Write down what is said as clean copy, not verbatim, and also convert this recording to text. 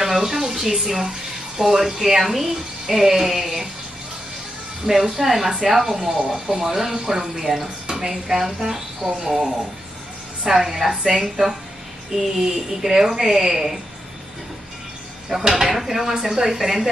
Me gusta muchísimo porque a mí me gusta demasiado como hablan los colombianos. Me encanta como saben el acento y creo que los colombianos tienen un acento diferente.